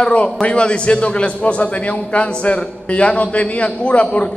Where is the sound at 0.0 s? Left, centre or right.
Left.